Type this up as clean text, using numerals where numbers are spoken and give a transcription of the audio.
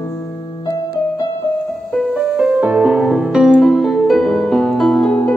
(no speech)